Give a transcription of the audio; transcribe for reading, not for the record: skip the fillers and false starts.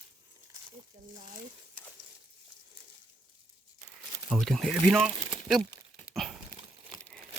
ติดกันหลาย เอาจังเลยพี่น้องอึ๊บ